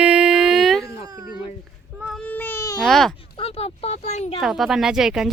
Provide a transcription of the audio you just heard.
હા. પપ્પા પણ. તો પપ્પા ના જોઈ.